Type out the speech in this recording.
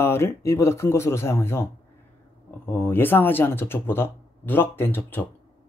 를 1보다 큰 것으로 사용해서 예상하지 않은 접촉보다 누락된 접촉.